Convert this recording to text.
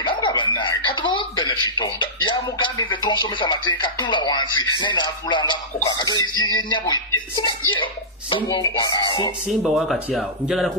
Namugamba, bannange, katubawe benefit of the yamugambye, nze tonsomesa mateeka, tuula wansi. Naye n'atuulanga akakoko akato yenyabo. Simba wakati awo njagala.